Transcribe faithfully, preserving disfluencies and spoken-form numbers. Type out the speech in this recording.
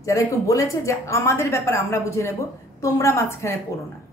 যারা এরকম বলেছে যে আমাদের ব্যাপারে আমরা বুঝে নেব, তোমরা মাঝখানে পড়ো না।